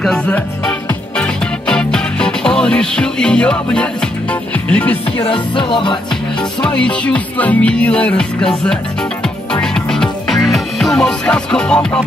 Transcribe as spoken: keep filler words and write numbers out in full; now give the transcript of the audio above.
Сказать. Он решил ее обнять, лепестки расцеловать, свои чувства милой рассказать. Думал, в сказку он попал.